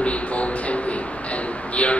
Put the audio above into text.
Go camping and near.